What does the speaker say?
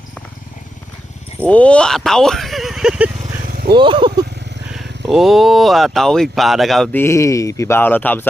โอ้อาเตา โอ้ โอ้อาเตาวิ่งผ่านนะครับนี่พี่บ่าวเราทำ